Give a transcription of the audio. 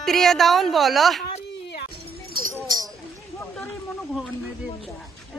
Priya down bolo.